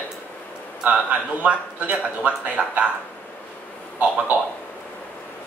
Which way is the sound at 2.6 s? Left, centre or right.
Centre.